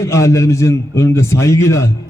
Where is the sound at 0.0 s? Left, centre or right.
Left.